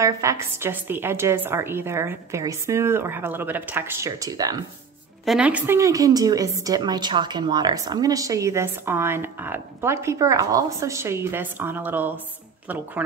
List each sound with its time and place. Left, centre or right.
0.0 s a woman's voice: centre
5.2 s a woman's voice: centre